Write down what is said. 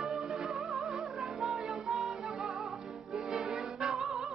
Родная Ланово,